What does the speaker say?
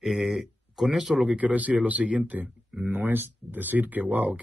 Con esto lo que quiero decir es lo siguiente, no es decir que wow,